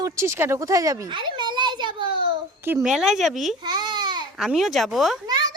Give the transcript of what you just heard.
উঠছিস কেন? কোথায় যাবি? আরে মেলায় যাব। কি মেলায় যাবি? হ্যাঁ। আমিও যাব। না।